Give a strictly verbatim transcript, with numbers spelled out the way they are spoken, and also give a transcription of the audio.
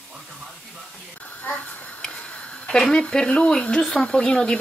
Per me e per lui giusto un pochino di